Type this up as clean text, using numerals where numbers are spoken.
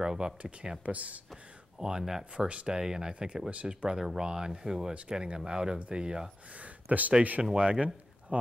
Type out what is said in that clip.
Drove up to campus on that first day, and I think it was his brother Ron who was getting him out of the station wagon.